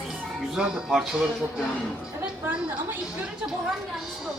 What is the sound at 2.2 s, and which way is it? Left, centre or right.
Speech, right.